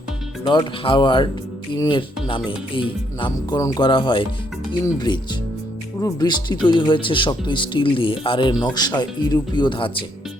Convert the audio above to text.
Lord Howard কিনের নামে এই নামকরণ করা হয় কিন ব্রিজ। পুরো ব্রিজটি তৈরি হয়েছে শক্ত স্টিল দিয়ে, আর এর নকশা ইউরোপীয় ধাঁচে।